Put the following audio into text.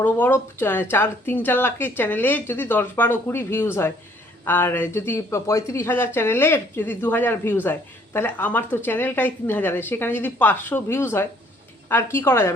বড় বড় 3-4 লাখের চ্যানেলে যদি 10, 12, 20 ভিউজ হয়, আর যদি 35,000 চ্যানেলের যদি 2000 ভিউজ হয়, তাহলে আমার তো চ্যানেলটাই 3000-এর, সেখানে যদি 500 ভিউজ হয় আর কি করা যাবে?